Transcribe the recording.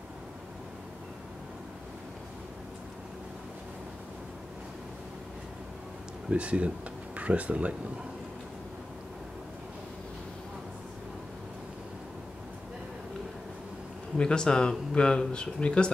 We see can press the light now. Because